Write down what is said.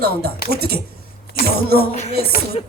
나온다. 어떻게? 요놈의.